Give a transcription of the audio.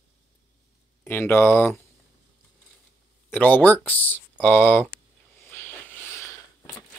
And it all works.